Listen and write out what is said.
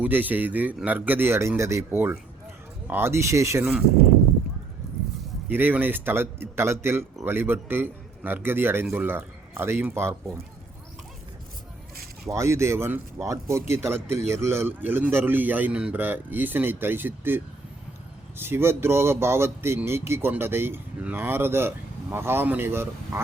பூஜை செய்து நற்கதி அடைந்ததைப் போல் ஆதிசேஷனும் இறைவனை இத்தலத்தில் வழிபட்டு நற்கதி அடைந்துள்ளார். அதையும் பார்ப்போம். வாயுதேவன் வாட்போக்கி தலத்தில் எழுந்தருளியாய் நின்ற ஈசனை தரிசித்து சிவ துரோக பாவத்தை நீக்கி கொண்டதை நாரத மகாமுனிவர்.